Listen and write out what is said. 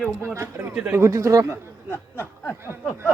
കുറ്റി.